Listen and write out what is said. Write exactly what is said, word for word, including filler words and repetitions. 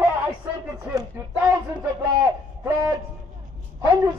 I sentence him to thousands of flags, hundreds.